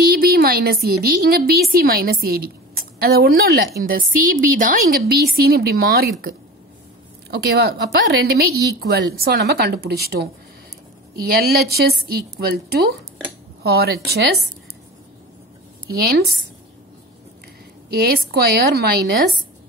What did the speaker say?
CB minus AD, இங்க BC minus AD. அது ஒன்றும் இல்லை, இந்த சிபி தான் இங்க பிசின்னு இப்படி மாறி இருக்கு. ஓகேவா? அப்ப ரெண்டுமே ஈக்குவல். ஸோ நம்ம கண்டுபிடிச்சிட்டோம். LHS equal to RHS. Hence A square minus